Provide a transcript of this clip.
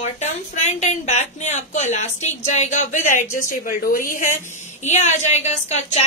Bottom front and back में आपको elastic जाएगा विद एडजस्टेबल डोरी है। ये आ जाएगा इसका।